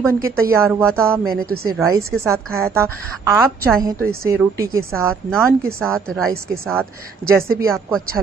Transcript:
बन के तैयार हुआ था। मैंने तो इसे राइस के साथ खाया था। आप चाहें तो इसे रोटी के साथ, नान के साथ, राइस के साथ, जैसे भी आपको अच्छा।